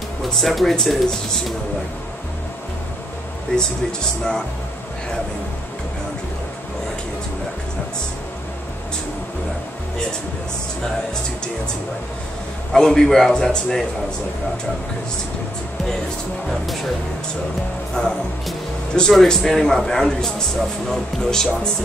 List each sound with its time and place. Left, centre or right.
0.4 s speech: centre
3.5 s a man's voice: centre
12.7 s a man's voice: centre
18.0 s a man's voice: centre